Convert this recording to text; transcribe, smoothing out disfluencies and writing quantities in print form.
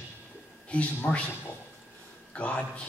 He's merciful. God